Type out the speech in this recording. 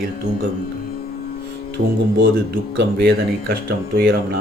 தூங்குங்கள். தூங்கும்போது துக்கம், வேதனை, கஷ்டம், துயரம்.